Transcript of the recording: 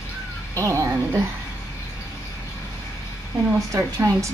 And then we'll start trying to